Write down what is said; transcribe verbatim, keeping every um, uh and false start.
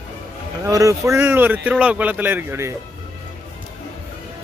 ஒரு ஃபுல் ஒரு திருவிழா கோலத்தில் இருக்கு அப்படியே.